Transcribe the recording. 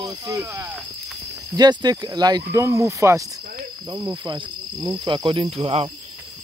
Just take, like, don't move fast. Don't move fast. Move according to how.